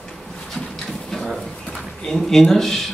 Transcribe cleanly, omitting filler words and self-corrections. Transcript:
Инаш.